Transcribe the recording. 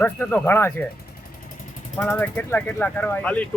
પ્રશ્ન તો ઘણા છે, પણ હવે કેટલા કેટલા કરવા એ. ખાલી.